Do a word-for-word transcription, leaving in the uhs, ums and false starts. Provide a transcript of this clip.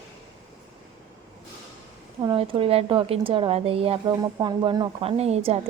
અને હવે થોડી વાર ઢોકીને ચડવા દઈએ. આપણે આમાં પાણી બોણ નાખવાનું નહીં, એ જાતે.